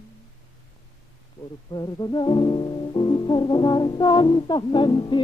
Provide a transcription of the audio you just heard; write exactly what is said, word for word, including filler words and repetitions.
Por perdonar y perdonar tantas mentiras.